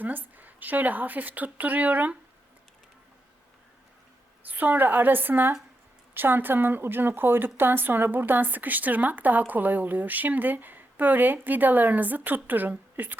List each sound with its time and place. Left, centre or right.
0.0 s a woman's voice: right
4.4 s a woman's voice: right